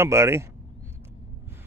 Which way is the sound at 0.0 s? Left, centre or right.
Centre.